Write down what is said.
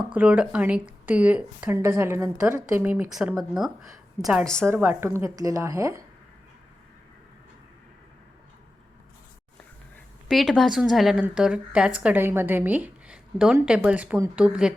अक्रोड आणि तीळ थंड झाल्यानंतर ते मी मिक्सरमधनं जाडसर वाटून घेतलेलं आहे. पीठ भाजून झाल्यानंतर त्याच कढईमध्ये मी 2 टेबलस्पून तूप घेतलं.